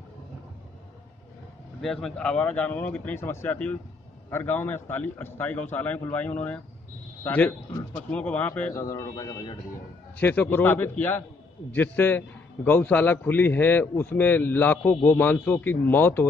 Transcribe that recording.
प्रदेश में आवारा जानवरों की इतनी समस्या थी, हर गांव में अस्थायी गौशालाएं खुलवाई उन्होंने, सारे पशुओं को वहाँ पे 600 करोड़ रुपए का बजट दिया, 600 करोड़ स्थापित किया, जिससे गौशाला खुली है, उसमें लाखों गोमांसों की मौत हो।